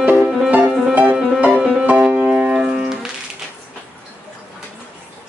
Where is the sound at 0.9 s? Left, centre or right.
Right; by 2.9 s centre.